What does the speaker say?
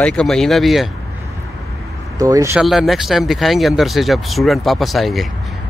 जुलाई का महीना भी है, तो इंशाल्लाह नेक्स्ट टाइम दिखाएंगे अंदर से जब स्टूडेंट वापस आएंगे।